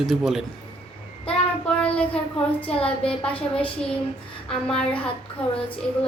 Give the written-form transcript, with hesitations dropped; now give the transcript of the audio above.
যদি বলেন। তারা আমার পড়ালেখার খরচ চালাবে, পাশাপাশি আমার হাত খরচ এগুলো।